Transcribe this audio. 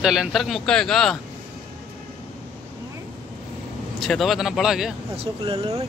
Silencer का मुक्का है का? छेदवा इतना बड़ा गया। अशोक ले।